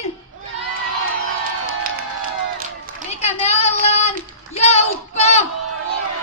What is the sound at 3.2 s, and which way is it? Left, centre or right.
A woman's voice, centre.